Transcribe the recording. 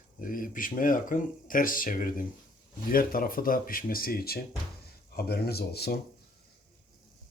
Pişmeye yakın ters çevirdim. Diğer tarafı da pişmesi için haberiniz olsun.